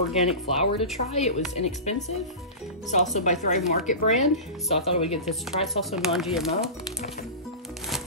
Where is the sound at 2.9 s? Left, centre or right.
Left.